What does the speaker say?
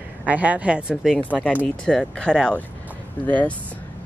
I have had some things like I need to cut out this.